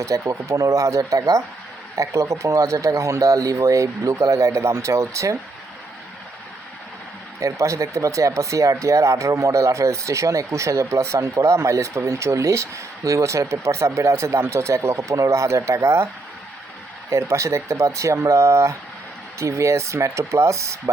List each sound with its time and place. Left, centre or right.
0.0 s speech: right
2.0 s speech: right
7.3 s speech: right
17.1 s speech: right